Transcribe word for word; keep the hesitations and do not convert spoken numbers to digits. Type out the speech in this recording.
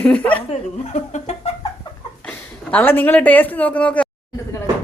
തള്ള, നിങ്ങൾ ടേസ്റ്റ് നോക്ക് നോക്ക്.